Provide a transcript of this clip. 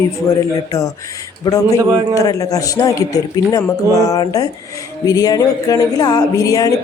Beef പോലെയല്ല കേട്ടോ. ഇവിടെ ഒക്കെ ഇത്രയല്ല, കഷ്ണാക്കി തരും. പിന്നെ നമുക്ക് വേണ്ട ബിരിയാണി വെക്കുകയാണെങ്കിൽ ആ ബിരിയാണി.